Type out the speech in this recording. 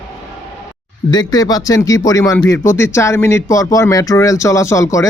দেখতেই পাচ্ছেন কি পরিমাণ ভিড়। প্রতি 4 মিনিট পর পর মেট্রো রেল চলাচল করে।